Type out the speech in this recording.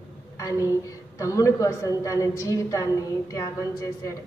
అని తమ్ముడి కోసం తన జీవితాన్ని త్యాగం చేశాడు.